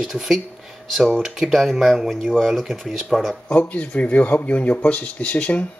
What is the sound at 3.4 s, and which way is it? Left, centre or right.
Speech, left.